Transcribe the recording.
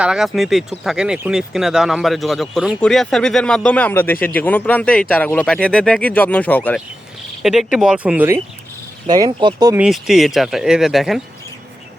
চারা গাছ নিতে ইচ্ছুক থাকেন, এক্ষুনি স্ক্রিনে দেওয়া নাম্বারে যোগাযোগ করুন। কুরিয়ার সার্ভিসের মাধ্যমে আমরা দেশের যে কোনো প্রান্তে এই চারাগুলো পাঠিয়ে দিয়ে থাকি যত্ন সহকারে। এটা একটি বল সুন্দরী, দেখেন কত মিষ্টি এই চারাটা, এই দেখেন।